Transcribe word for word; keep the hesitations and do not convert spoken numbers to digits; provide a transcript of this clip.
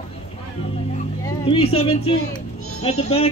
Three seven two at the back.